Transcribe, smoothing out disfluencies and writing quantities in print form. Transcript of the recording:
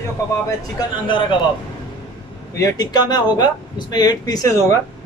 जो कबाब है चिकन अंगारा कबाब, तो ये टिक्का में होगा, इसमें 8 पीसेस होगा।